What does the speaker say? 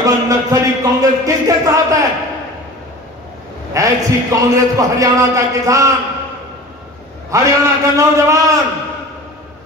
नक्सली कांग्रेस किसके साथ है? ऐसी कांग्रेस को हरियाणा का किसान, हरियाणा का नौजवान।